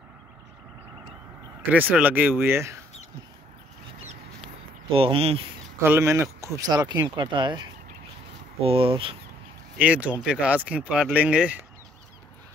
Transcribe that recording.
Crusher लगे हुए है। तो हम कल मैंने खूब सारा खीम काटा है और एक झोंपे का आज खीम काट लेंगे।